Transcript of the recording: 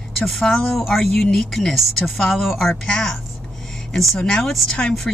To follow our uniqueness, to follow our path. And so now it's time for